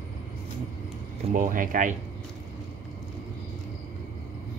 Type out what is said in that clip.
Combo hai cây.